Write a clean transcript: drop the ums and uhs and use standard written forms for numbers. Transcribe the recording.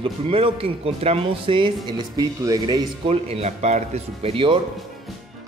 Lo primero que encontramos es el espíritu de Grayskull en la parte superior.